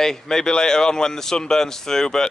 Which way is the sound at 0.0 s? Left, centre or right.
Centre.